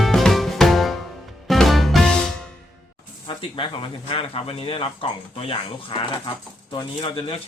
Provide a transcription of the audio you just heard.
พลาสติกแบ็ก2015 นะครับ วันนี้ได้รับกล่องตัวอย่างลูกค้านะครับ ตัวนี้เราจะเลือก